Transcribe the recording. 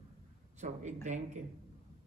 Zou ik denken.